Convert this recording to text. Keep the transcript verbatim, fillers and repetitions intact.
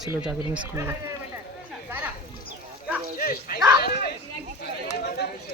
ছিল, জাকির মিস করলো।